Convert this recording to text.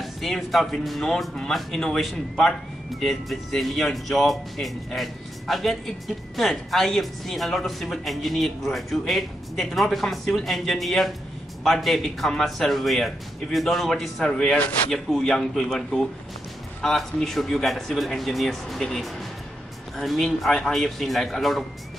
Same stuff with not much innovation, but there's bazillion job in it. Again, it depends. I have seen a lot of civil engineer graduate. They do not become a civil engineer, but they become a surveyor. If you don't know what is surveyor, you're too young to even to ask me should you get a civil engineer's degree. I mean, I have seen like a lot of